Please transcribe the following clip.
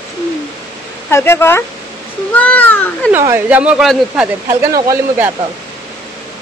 ভালকে ক। নহয়, যা, মোৰ গলত নুঠবা দে। ভালকে নকলে মই বেয়া পাওঁ।